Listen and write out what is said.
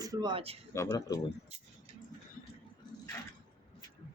Spróbować. Dobra, próbuj.